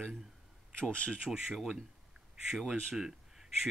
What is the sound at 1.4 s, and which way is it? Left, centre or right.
Speech, centre.